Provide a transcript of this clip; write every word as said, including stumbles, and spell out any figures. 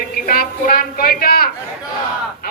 কিতাব কোরআন কয়টা?